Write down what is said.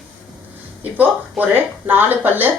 இப்போ ஒரு 4 பல்லு.